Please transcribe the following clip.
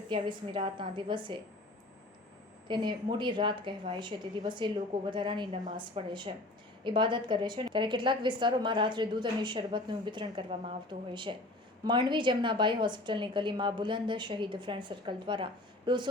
27મી રાતના દિવસે તેને મોટી રાત કહેવાય છે. તે દિવસે લોકો વધારાની નમાઝ પડે છે, ઇબાદત કરે છે. ત્યારે કેટલાક વિસ્તારોમાં રાત્રે દૂધ અને શરબતનું વિતરણ કરવામાં આવતું હોય છે. માંડવી જમનાબાઈ હોસ્પિટલની ગલીમાં બુલંદ શહીદ ફ્રેન્ડ સર્કલ દ્વારા 150.